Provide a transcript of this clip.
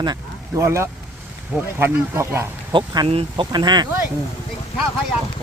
น่ะ ตัวละ6,000กว่า 6,000 6,500 ข้าวขยัน